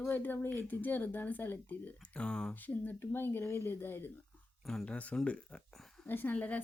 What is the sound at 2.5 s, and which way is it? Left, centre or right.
Speech, left.